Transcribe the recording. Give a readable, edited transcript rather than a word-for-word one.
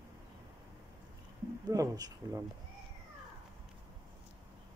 Μπράβο, ψυχούλα μου.